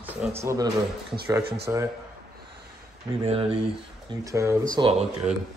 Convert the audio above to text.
So it's a little bit of a construction site. New vanity, new tub. This will all look good.